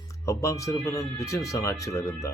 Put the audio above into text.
Hababam sınıfının bütün sanatçılarından.